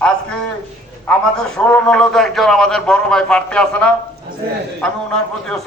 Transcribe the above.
আজকে আমাদের 16 নলতে একজন আমাদের বড় ভাই প্রার্থী আছে না, আমি ওনার প্রতিও।